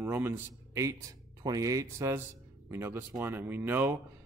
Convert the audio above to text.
Romans 8:28 says, we know this one, and we know